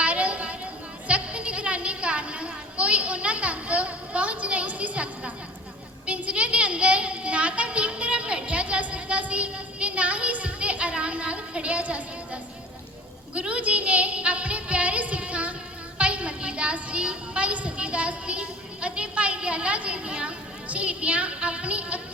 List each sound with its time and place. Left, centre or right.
0.0 s a sound: right
6.1 s a child's voice: right
13.3 s music: right
16.0 s a woman's voice: right